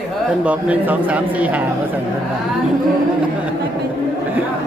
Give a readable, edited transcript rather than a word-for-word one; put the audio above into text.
เพิ่นบอก1 2 3 4 5ว่าซั่นเพิ่นว่า